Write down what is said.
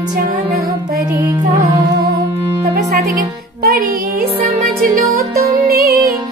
जाना पड़ेगा। তারপর সা থেকে परी समझ लो तुमने।